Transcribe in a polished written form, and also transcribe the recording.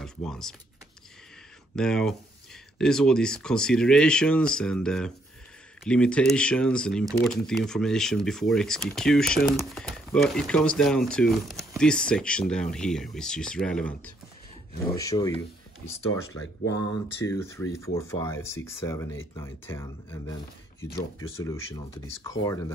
Once. Now, there's all these considerations and limitations and important information before execution, but it comes down to this section down here, which is relevant. And I'll show you. It starts like 1, 2, 3, 4, 5, 6, 7, 8, 9, 10, and then you drop your solution onto this card, and